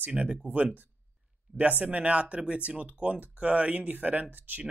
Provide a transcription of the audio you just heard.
Ține de cuvânt. De asemenea, trebuie ținut cont că, indiferent cine